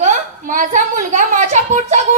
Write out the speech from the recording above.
माझा मुलगा माझ्या पोटचा.